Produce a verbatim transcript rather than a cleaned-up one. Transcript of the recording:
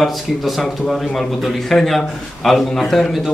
Do sanktuarium, albo do Lichenia, albo na termy do